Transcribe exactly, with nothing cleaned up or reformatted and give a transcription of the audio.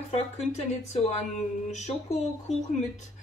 Gefragt, könnt ihr nicht so einen Schokokuchen mit